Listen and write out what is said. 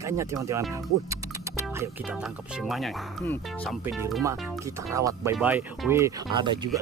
Ikannya teman-teman. Ayo kita tangkap semuanya. Sampai di rumah kita rawat baik-baik. Wih, ada juga.